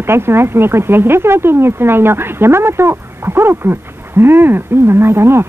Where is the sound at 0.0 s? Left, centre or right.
Right.